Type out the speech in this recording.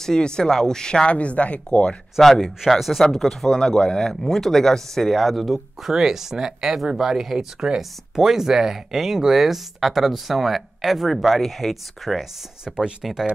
Sei lá, o Chaves da Record, sabe? Você sabe do que eu tô falando agora, né? Muito legal esse seriado do Chris, né? Everybody Hates Chris. Pois é, em inglês a tradução é Everybody Hates Chris. Você pode tentar.